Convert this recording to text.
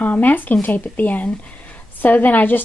masking tape at the end. So then I just